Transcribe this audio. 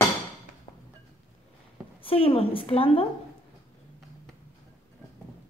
Seguimos mezclando.